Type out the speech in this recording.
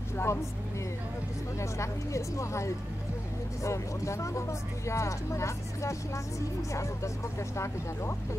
Kommst, nee, in der Schlangenlinie ist nur halten. Und dann kommst du ja nach dieser Schlangenlinie, also dann kommt der starke Galopp.